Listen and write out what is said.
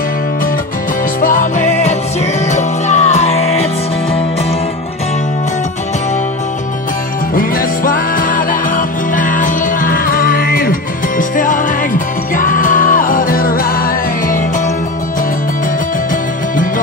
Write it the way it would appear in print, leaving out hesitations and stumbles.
It's for me too tight. And that's why down that line, still ain't got it right.